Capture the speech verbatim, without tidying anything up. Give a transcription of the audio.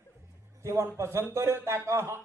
તેવાન પસંદ કર્યો તા કહા.